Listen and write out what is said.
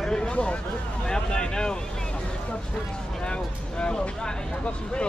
I haven't, no. No. I've got some.